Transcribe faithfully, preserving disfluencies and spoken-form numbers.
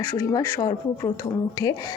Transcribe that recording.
শাশুড়ি মা সর্বপ্রথম উঠে।